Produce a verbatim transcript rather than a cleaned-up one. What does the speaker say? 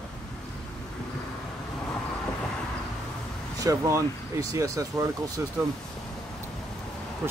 Chevron A C S S reticle system. Of course,